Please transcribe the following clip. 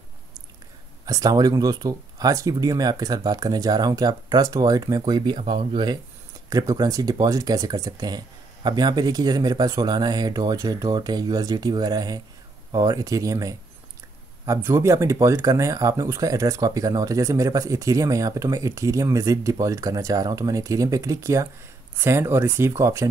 अस्सलाम वालेकुम दोस्तों, आज की वीडियो में आपके साथ बात करने जा रहा हूं कि आप ट्रस्ट वॉलेट में कोई भी अमाउंट जो है crypto currency deposit कैसे कर सकते हैं। अब यहाँ पे देखिए, जैसे मेरे पास सोलाना है, डॉज है, डॉट है, USDT वगैरह है और इथेरियम है। अब जो भी आपने डिपॉजिट करना है आपने उसका एड्रेस कॉपी करना होता है। जैसे मेरे पास इथेरियम है यहाँ पे, तो मैं इथेरियम मज़ीद डिपॉजिट करना चाह रहा हूँ, तो मैंने इथेरियम पे क्लिक किया, सेंड और रिसीव का ऑप्शन।